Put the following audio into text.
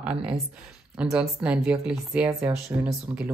an ist. Ansonsten ein wirklich sehr, sehr schönes und gelungenes.